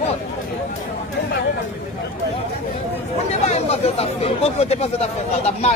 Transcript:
Premye bagay m panse yo t ap fè, kon yo te panse yo t ap fè sa, yo t ap mare.